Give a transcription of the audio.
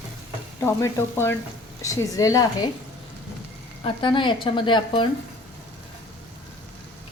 Tomato पण शिजलेला आहे. आता ना याच्यामध्ये आपण